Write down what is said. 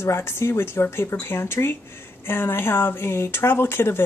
Roxy with Your Paper Pantry, and I have a travel kit.